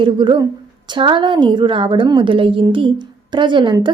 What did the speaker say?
చెరువులో చాలా నీరు రావడం మొదలయ్యింది. ప్రజలంతా.